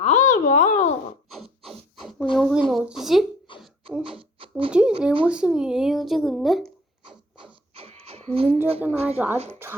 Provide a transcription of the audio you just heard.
여긴 어디지? 뭐지? 내 모습이 왜 이러지, 근데? 본능적인 아주 아주.